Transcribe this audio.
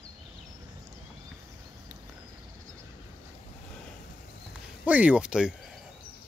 Where are you off to?